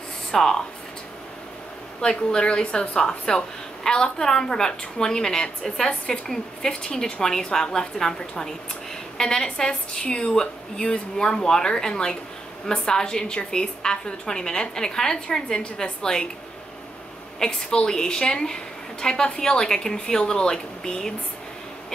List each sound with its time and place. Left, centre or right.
0.3 s speech: centre
2.0 s a woman's voice: centre
17.4 s a woman's voice: centre